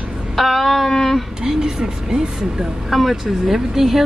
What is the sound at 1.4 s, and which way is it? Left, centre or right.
Speech, right.